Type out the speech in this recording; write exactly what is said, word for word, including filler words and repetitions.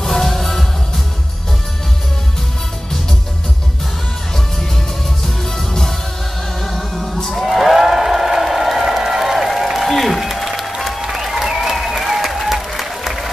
Thank you.